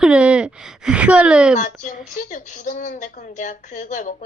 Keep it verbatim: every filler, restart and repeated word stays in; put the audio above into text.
그거를 나 지금 치즈 굳었는데 그럼 내가 그걸 먹고.